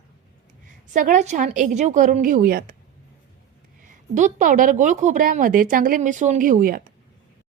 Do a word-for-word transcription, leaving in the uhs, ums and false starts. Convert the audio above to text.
सगळं छान एकजीव करून घेऊयात. दूध पावडर गुळ खोबऱ्यामध्ये चांगले मिसळून घेऊयात.